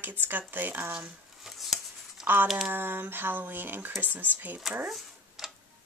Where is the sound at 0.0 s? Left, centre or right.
Right.